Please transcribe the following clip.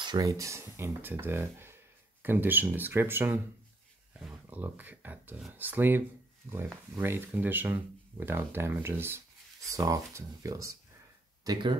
Straight into the condition description. Have a look at the sleeve. Great condition, without damages, soft and feels thicker.